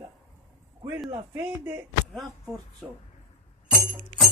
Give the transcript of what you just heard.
Quella fede rafforzò.